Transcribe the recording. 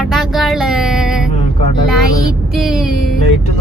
കടകള്, കടകള്. Light. Light.